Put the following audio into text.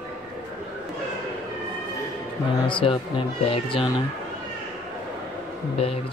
यहाँ से आपने बैक जाना है, बैक।